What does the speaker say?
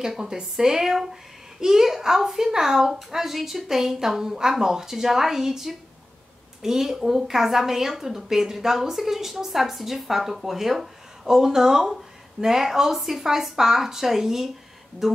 Que aconteceu. E ao final a gente tem então a morte de Alaíde e o casamento do Pedro e da Lúcia, que a gente não sabe se de fato ocorreu ou não, né? Ou se faz parte aí do